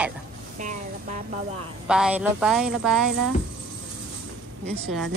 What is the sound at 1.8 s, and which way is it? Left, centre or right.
Speech, centre.